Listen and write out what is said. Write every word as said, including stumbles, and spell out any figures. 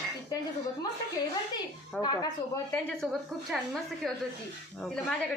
ती त्यांच्यासोबत मस्त खेळी बरं ती. हो का? काकासोबत, त्यांच्यासोबत खूप छान मस्त खेळत होती. तिला माझ्याकडे.